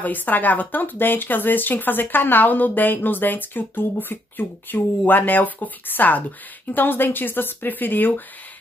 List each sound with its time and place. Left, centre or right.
0.0 s speech: left